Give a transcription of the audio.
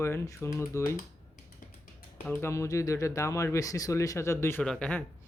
.02 হালকা মজুরি, এটার দাম আসবে 46,200 টাকা। হ্যাঁ।